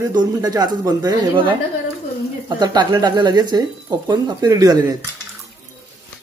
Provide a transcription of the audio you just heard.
2 मिनिटाच्या आतच बनतंय. हे बघा, गरम करून घेतलं. आता टाकल्या टाकल्या लगेच हे पॉपकॉर्न आपले रेडी झालेले आहेत.